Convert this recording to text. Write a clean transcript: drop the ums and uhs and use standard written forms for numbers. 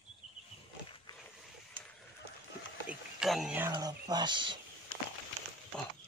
Ikannya lepas.